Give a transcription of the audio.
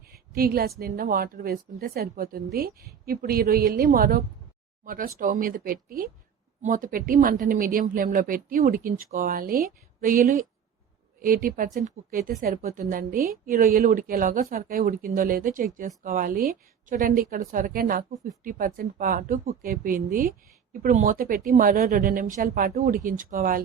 Tea glass నిండా water వేసుకుంటే సరిపోతుంది. ఇప్పుడు ఈ రొయ్యల్ని మరో స్టవ్ మీద పెట్టి మూత పెట్టి మంటని మీడియం ఫ్లేమ్లో పెట్టి ఉడికించుకోవాలి. రొయ్యలు 80% కుక్ అయితే సరిపోతుందండి. ఈ రొయ్యలు ఉడికేలాగా సొరకాయ ఉడికిందో లేదో చెక్ చేసుకోవాలి. చూడండి, ఇక్కడ సొరకాయ నాకు 50% పాటు కుక్ అయిపోయింది. ఇప్పుడు మూత పెట్టి మరో 2 నిమిషాల పాటు ఉడికించుకోవాలి.